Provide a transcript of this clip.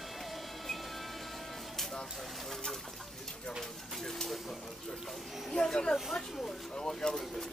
You have to go much more. What gallon is it?